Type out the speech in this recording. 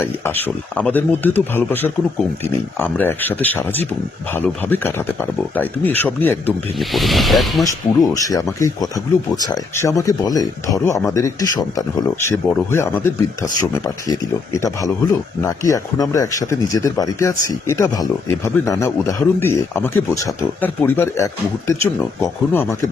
আসল। আমাদের মধ্যে তো ভালোবাসার কোনো কমতি নেই, আমরা একসাথে সারা জীবন ভালোভাবে কাটাতে পারবো। তাই তুমি এসব নিয়ে একদম ভেঙে পড়ো না। এক মাস পুরো সে আমাকে এই কথাগুলো বোঝায়। সে আমাকে বলে, ধরো আমাদের একটি সন্তান হলো, সে বড় হয়ে আমাদের বৃদ্ধাশ্রমে পাঠিয়ে দিল, এটা ভালো হলো নাকি এখন আমরা একসাথে নিজেদের বাড়িতে আছি, এটা ভালো? এভাবে নানা উদাহরণ দিয়ে আমাকে বোঝাতো। তার পরিবার এক মুহূর্তের জন্য কখনো আমাকে